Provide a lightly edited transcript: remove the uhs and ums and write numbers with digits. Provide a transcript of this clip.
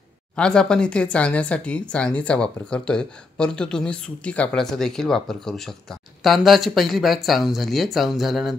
आज आपण इथे चाळण्यासाठी चाळणीचा वापर करतोय, परंतु तुम्ही सुती कापडाचा देखील वापर करू शकता. तांदळाची पहिली बॅच चाळून झाली आहे. चाळून झाल्यानंतर.